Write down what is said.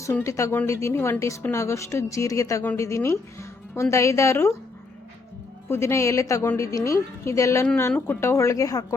ಶುಂಠಿ ತಗೊಂಡಿದ್ದೀನಿ, 1 tea spoon ಆಗೋಷ್ಟು ಜೀರಿಗೆ ತಗೊಂಡಿದ್ದೀನಿ, ಒಂದು 5-6 ಪುದೀನ ಎಲೆ ತಗೊಂಡಿದ್ದೀನಿ. ಇದೆಲ್ಲನೂ ನಾನು ಕುಟ್ಟ ಒಳಗೆ.